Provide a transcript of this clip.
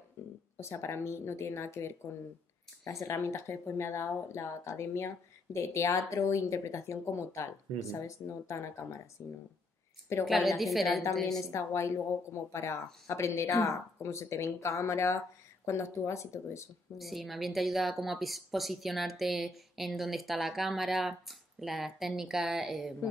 O sea, para mí no tiene nada que ver con las herramientas que después me ha dado la academia de teatro e interpretación como tal, ¿sabes? No tan a cámara, sino... Pero claro, es diferente, también está guay luego como para aprender a cómo se te ve en cámara, cuando actúas y todo eso. Sí, más bien te ayuda como a posicionarte en dónde está la cámara, las técnicas.